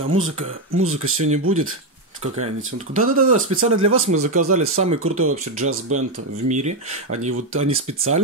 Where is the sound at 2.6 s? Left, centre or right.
Right.